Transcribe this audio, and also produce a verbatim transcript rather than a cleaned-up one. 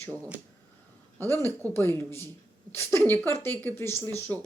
Але в них купа ілюзій. От останні карти, які прийшли, що.